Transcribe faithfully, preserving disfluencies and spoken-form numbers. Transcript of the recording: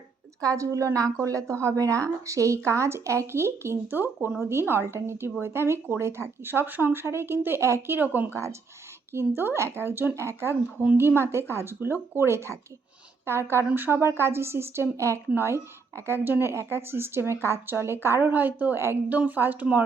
কাজগুলো না করলে তো হবে না। সেই কাজ একই কিন্তু কোনো দিন অল্টারনেটিভ ওয়েতে আমি করে থাকি। সব সংসারেই কিন্তু একই রকম কাজ, কিন্তু এক একজন এক এক ভঙ্গিমাতে কাজগুলো করে থাকে। তার কারণ সবার কাজের সিস্টেম এক নয়, এক একজনের এক এক সিস্টেমে কাজ চলে। কারোর হয়তো একদম ফার্স্ট।